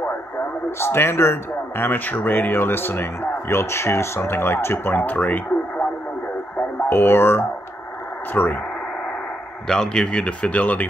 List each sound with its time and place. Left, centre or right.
0.7 s speech: left
6.9 s speech: left
9.7 s speech: centre